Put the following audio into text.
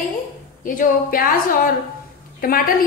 ये जो प्याज और टमाटर।